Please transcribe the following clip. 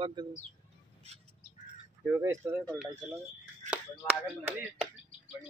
क्योंकि इस तरह पलटा चला।